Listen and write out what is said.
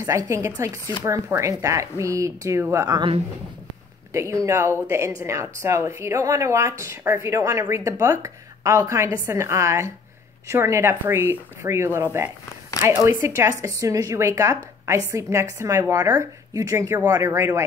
I think it's like super important that we do, that you know the ins and outs. So if you don't want to watch or if you don't want to read the book, I'll kind of shorten it up for you a little bit. I always suggest as soon as you wake up, I sleep next to my water. You drink your water right away.